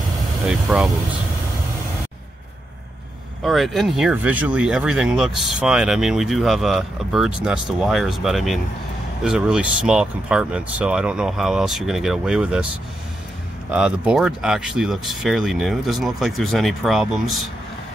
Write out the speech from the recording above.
Any problems. All right, in here, visually, everything looks fine. I mean, we do have a bird's nest of wires, but I mean, there's a really small compartment, so I don't know how else you're going to get away with this. The board actually looks fairly new. It doesn't look like there's any problems.